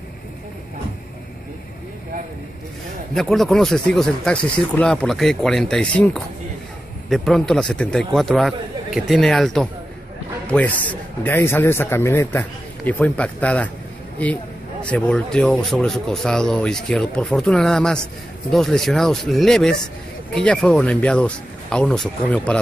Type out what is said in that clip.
De acuerdo con los testigos, el taxi circulaba por la calle 45. De pronto la 74A, que tiene alto, pues de ahí salió esa camioneta y fue impactada y se volteó sobre su costado izquierdo. Por fortuna nada más dos lesionados leves que ya fueron enviados a un nosocomio para